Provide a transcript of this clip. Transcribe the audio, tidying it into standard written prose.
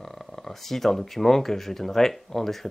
un site, un document que je donnerai en description.